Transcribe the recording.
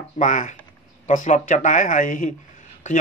បាទក៏ស្លុតចិត្តដែរហើយ។